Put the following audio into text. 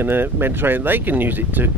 Mediterranean, they can use it to